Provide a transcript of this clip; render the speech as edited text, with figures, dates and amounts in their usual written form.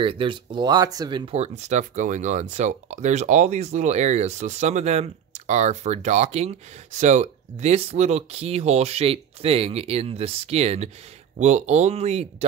There's lots of important stuff going on. So there's all these little areas. So some of them are for docking. So this little keyhole shaped thing in the skin will only